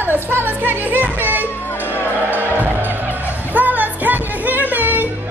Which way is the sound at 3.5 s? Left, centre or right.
Right.